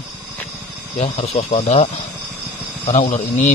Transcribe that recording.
Ya, harus waspada karena ular ini